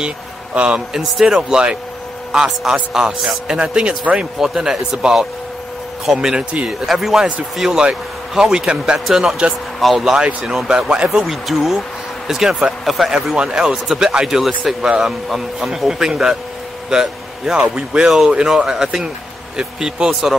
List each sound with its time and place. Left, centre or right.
0.6 s a man's voice: centre
4.4 s a man's voice: centre
9.0 s a man's voice: centre
11.2 s a man's voice: centre
12.8 s speech: centre
13.1 s a man's voice: centre
14.8 s a man's voice: centre
18.0 s a man's voice: centre
20.1 s speech: centre